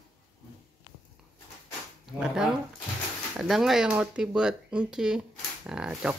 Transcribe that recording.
Ada nggak yang roti buat Enci? Nah, coklat.